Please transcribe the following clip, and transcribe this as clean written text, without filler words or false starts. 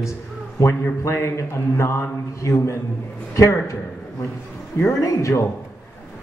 When you're playing a non-human character, like you're an angel.